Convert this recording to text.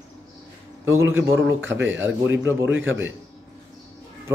তো ওগুলোকে বড় লোক খাবে আর গরিবরা বড়ই খাবে?